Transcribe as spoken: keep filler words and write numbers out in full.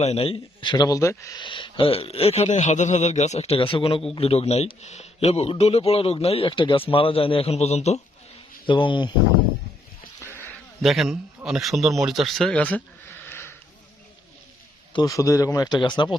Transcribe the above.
নাই সেটা বলতে এখানে হাজার হাজার গাছ, একটা গাছে কোনো কুকড়ি রোগ নাই এবং ডলে পড়া রোগ নাই, একটা গাছ মারা যায়নি এখন পর্যন্ত। এবং দেখেন অনেক সুন্দর মরিচ আসছে গাছে। তো শুধু এরকম একটা গাছ না।